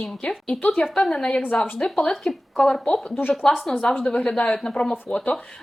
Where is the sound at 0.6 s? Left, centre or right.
Left.